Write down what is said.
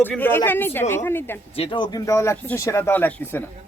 অগ্রিম দেওয়া এখানেই দেন, লাগতেছিল, এখানেই দেন। যেটা অগ্রিম দেওয়া লাগতেছে সেটা দেওয়া লাগতেছে না।